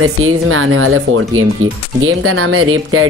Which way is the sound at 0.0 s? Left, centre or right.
Right.